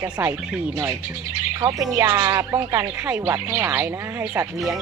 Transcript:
จะใส่ถี่หน่อย เขาเป็นยาป้องกันไข้หวัดทั้งหลายนะให้สัตว์เลี้ยง